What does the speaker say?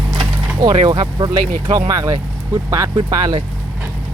โอ้เร็วครับ รถเล็กนี่คล่องมากเลยพืดปาดพืดปาดเลย